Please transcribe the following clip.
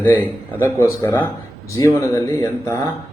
ಅದಕ್ಕೋಸ್ಕರ ಜೀವನದಲ್ಲಿ ಎಂತಹ.